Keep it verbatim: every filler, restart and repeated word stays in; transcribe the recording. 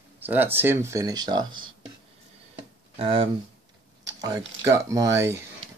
So that's him finished off. Um, I got my